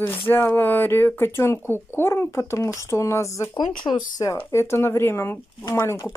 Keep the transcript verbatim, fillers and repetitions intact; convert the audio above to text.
Взяла котенку корм, потому что у нас закончился. Это на время маленькую.